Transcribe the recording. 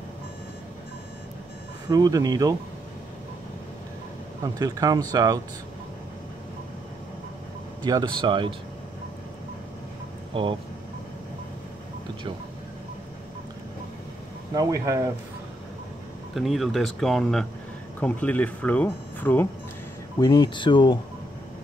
Through the needle until it comes out the other side of the jaw. Now we have the needle that's gone completely through. We need to